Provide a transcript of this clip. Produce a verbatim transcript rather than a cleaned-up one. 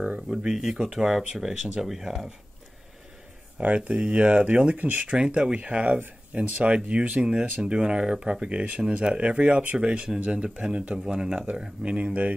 Would be equal to our observations that we have. All right, the, uh, the only constraint that we have inside using this and doing our error propagation is that every observation is independent of one another, meaning they